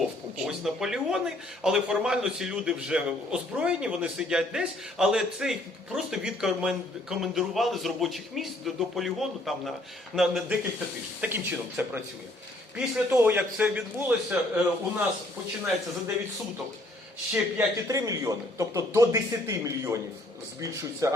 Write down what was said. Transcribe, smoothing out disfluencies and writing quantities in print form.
Когось на полігони, але формально ці люди вже озброєні, вони сидять десь, але це їх просто відкомандирували з робочих місць до полігону там на декілька тижнів. Таким чином це працює. Після того, як це відбулося, у нас починається за 9 суток ще 5,3 мільйони, тобто до 10 мільйонів збільшується.